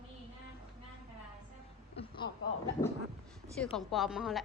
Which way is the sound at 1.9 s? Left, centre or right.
Centre.